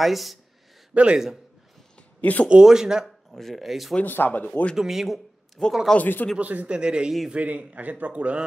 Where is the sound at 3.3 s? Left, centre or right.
Centre.